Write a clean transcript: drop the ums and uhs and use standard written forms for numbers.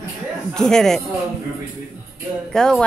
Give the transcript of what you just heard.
Get it. Go.